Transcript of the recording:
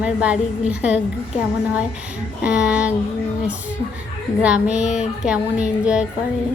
বাড়িগুলো কেমন হয়, গ্রামে কেমন এনজয় করে।